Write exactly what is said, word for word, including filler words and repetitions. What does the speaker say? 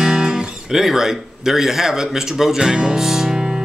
At any rate, there you have it, Mister Bojangles.